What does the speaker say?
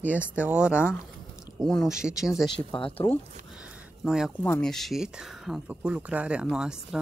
Este ora 1:54. Noi acum am ieșit, am făcut lucrarea noastră.